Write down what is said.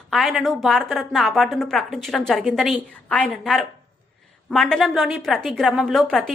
ఆయనను భారతరత్న అవార్డును ప్రకటించడం జరిగిందని ఆయన అన్నారు. మండలంలోని ప్రతి గ్రామంలో ప్రతి